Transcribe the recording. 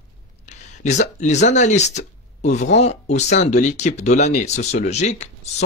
Les analystes œuvrant au sein de l'équipe de l'année sociologique.